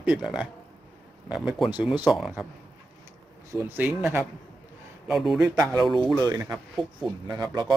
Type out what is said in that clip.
ปิดแล้วนะ ไม่ควรซื้อมือสองนะครับ ส่วนซิงค์นะครับ เราดูด้วยตาเรารู้เลยนะครับ พวกฝุ่นนะครับแล้วก็